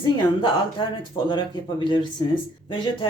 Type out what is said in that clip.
Yanında alternatif olarak yapabilirsiniz. Vejetaryen.